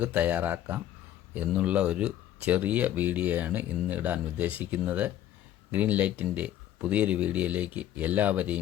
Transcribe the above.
തയ്യാറാക്കാം എന്നുള്ള ഒരു ചെറിയ വീഡിയോയാണ് ഇന്ന് ഇടാൻ ഉദ്ദേശിക്കുന്നത്. ഗ്രീൻ ലൈറ്റിന്റെ പുതിയൊരു വീഡിയോയിലേക്ക് എല്ലാവരെയും.